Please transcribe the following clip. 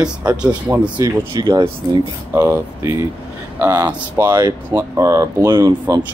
I just want to see what you guys think of the spy balloon from